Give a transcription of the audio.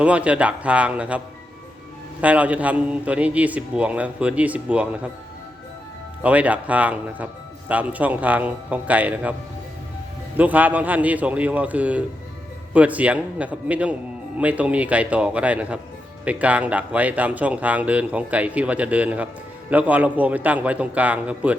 ส่วนมากจะดักทางนะครับ ถ้าเราจะทำตัวนี้ 20 บ่วงนะผืน20 บ่วงนะครับ เอาไว้ดักทางนะครับ ตามช่องทางของไก่นะครับ ลูกค้าบางท่านที่ส่งรีวิวมาคือเปิดเสียงนะครับ ไม่ต้องมีไก่ต่อก็ได้นะครับ ไปกลางดักไว้ตามช่องทางเดินของไก่ที่ว่าจะเดินนะครับ แล้วก็เอาลำโพงไปตั้งไว้ตรงกลางก็เปิด